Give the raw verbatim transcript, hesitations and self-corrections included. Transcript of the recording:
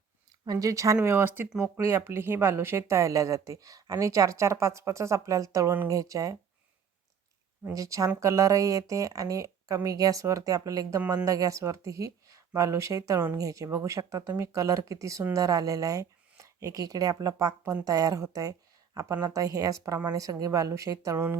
म्हणजे छान व्यवस्थित मोकळी आपली ही बालुशाही तळल्या जाते. आणि चार चार पाच पाचच आपल्याला तळून घ्यायचे आहे, म्हणजे छान कलरही येते आणि कमी गॅसवरती आपल्याला एकदम मंद गॅसवरती ही बालुशाही तळून घ्यायची. बघू शकता तुम्ही कलर किती सुंदर आलेला आहे. एकीकडे आपला पाक पण तयार होत आहे. आपण आता हे याचप्रमाणे सगळी बालुशाही तळून.